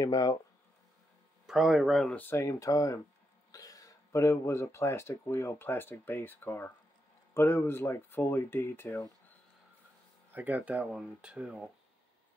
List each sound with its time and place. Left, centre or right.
0.0 s speech: left
1.4 s speech: centre
2.1 s speech: left
2.4 s speech: left
8.8 s speech: left
10.3 s speech: right
10.7 s speech: centre